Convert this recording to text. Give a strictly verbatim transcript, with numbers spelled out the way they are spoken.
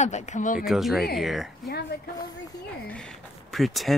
But come over It goes right here. here. Yeah, but come over here. Pretend.